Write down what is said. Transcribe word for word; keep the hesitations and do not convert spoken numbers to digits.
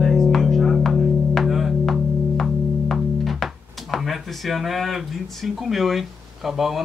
dez mil já, cara. É. A meta esse ano é vinte e cinco mil, hein? Acabar o ano.